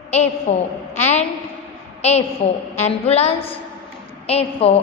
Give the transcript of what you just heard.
A for ant, A for ambulance, A for.